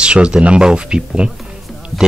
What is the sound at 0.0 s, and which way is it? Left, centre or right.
Speech, centre.